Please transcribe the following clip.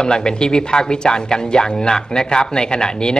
กำลังเป็นที่วิพากษ์วิจารณ์กันอย่างหนักนะครับในขณะนี้